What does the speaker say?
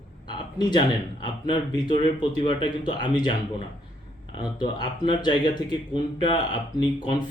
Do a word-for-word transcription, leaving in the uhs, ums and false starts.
আপনি জানেন, আপনার ভিতরের প্রতিভাটা কিন্তু আমি জানবো না। তো আপনার জায়গা থেকে কোনটা আপনি।